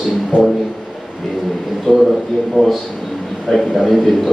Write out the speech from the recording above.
Se impone en todos los tiempos y prácticamente en todos.